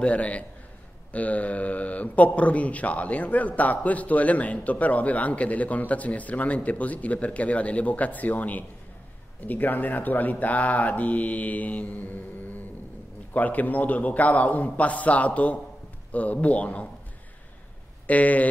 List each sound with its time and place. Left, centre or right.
0.0 s a man's voice: centre
18.0 s a man's voice: left